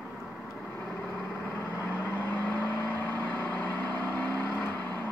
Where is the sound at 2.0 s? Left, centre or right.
Left.